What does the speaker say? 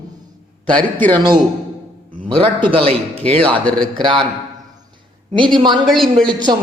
தரித்திரனோ மிரட்டுதலை கேளாதிருக்கிறான். நீதிமான்களின் வெளிச்சம்.